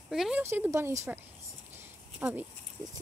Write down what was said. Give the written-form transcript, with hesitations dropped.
We're gonna go see the bunnies first, obviously.